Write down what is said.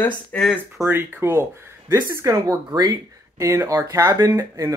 This is pretty cool. This is gonna work great in our cabin in the